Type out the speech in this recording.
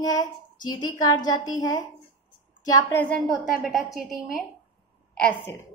है, चींटी काट जाती है, क्या प्रेजेंट होता है बेटा चींटी में? एसिड।